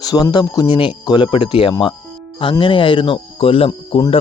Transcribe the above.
സ്വന്തം കുഞ്ഞിനെ കൊലപ്പെടുത്തിയ അമ്മ. അങ്ങനെയായിരുന്നു കൊല്ലം കുണ്ടറ.